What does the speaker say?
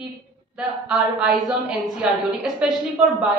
Keep our eyes on NCERT only, especially for